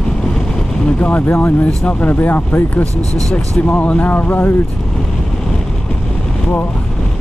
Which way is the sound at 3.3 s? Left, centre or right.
Left.